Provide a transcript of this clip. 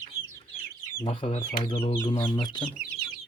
Ne kadar faydalı olduğunu anlatacağım.